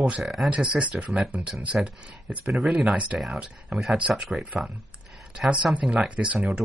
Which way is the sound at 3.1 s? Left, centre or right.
Centre.